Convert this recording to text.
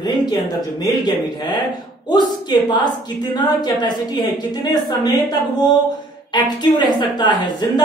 के अंदर जो मेल गैमेट है उसके पास कितना कैपेसिटी है, कितने समय तक वो एक्टिव रह सकता है, जिंदा।